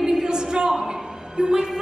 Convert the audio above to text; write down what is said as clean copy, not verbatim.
Me feel strong. You're my